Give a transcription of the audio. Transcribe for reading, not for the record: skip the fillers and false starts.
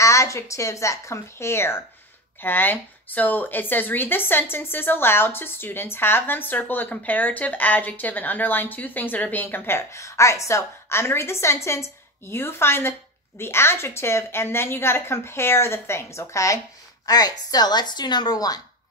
adjectives that compare, okay? So it says, read the sentences aloud to students, have them circle the comparative adjective and underline two things that are being compared. All right, so I'm gonna read the sentence, you find the adjective, and then you gotta compare the things, okay? All right, so let's do number one.